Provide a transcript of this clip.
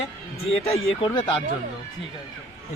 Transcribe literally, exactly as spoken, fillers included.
যে এটা ইয়ে করবে তার জন্য। ঠিক আছে।